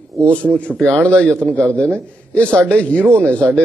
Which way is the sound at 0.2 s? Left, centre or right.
Left.